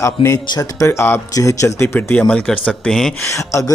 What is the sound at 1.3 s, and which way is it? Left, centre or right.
Speech, left.